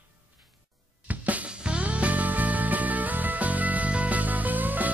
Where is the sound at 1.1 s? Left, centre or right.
Right.